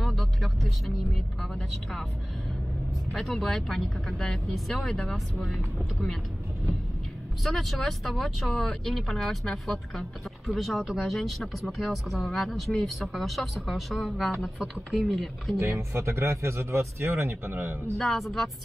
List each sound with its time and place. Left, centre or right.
0.0 s vehicle: centre
1.4 s speech: centre
3.1 s speech: centre
7.4 s speech: centre
15.6 s speech: right
17.9 s speech: centre